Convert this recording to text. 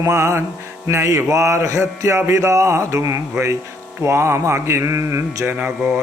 നൈവാർഹത്യഭിധാതും Y ത്വാമകിഞ്ചന.